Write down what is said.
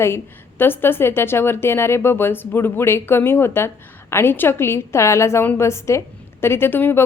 जाईल तसतसे त्याच्यावरती येणारे बबल्स, बुडबुडे कमी होतात आणि चकली तळाला जाऊन बसते. तर इथे तुम्ही बघू.